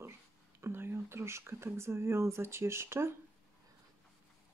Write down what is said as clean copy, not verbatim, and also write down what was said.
No ją troszkę tak zawiązać jeszcze.